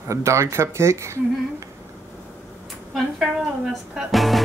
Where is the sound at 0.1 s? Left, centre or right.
Right.